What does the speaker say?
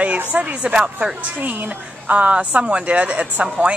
They said he's about 13. Someone did at some point.